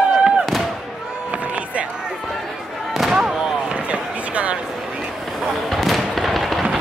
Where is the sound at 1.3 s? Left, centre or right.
Right.